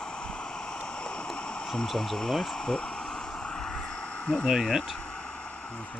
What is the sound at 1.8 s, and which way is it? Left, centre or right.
Speech, centre.